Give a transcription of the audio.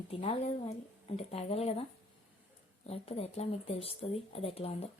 తినాలి కదా మరి, అంటే తాగాలి కదా, లేకపోతే ఎట్లా మీకు తెలుస్తుంది అది ఎట్లా ఉందో.